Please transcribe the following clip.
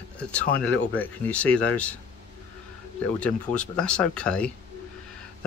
A tiny little bit, can you see those little dimples? But that's okay.